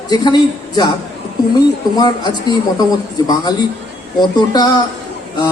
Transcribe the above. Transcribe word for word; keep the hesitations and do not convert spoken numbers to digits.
যেখানেই যাক, তুমি তোমার আজকে এই মতামত কি যে বাঙালি কতটা?